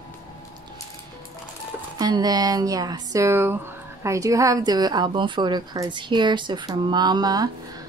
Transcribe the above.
And then yeah, so I do have the album photo cards here. So from Mama,